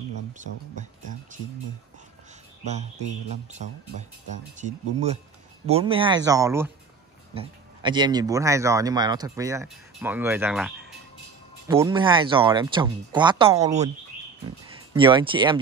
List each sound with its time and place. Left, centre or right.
4.6 s speech: right
15.0 s speech: centre